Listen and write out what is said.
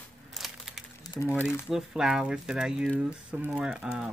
Some more of these little flowers that I use. Some more